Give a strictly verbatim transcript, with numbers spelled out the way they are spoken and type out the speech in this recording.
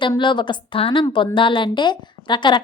జీవితంలో ఒక స్థానం పొందాలంటే రకరకాల.